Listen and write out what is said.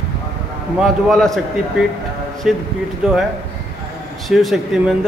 माँ ज्वाला शक्तिपीठ सिद्ध पीठ जो है शिव शक्ति मंदिर।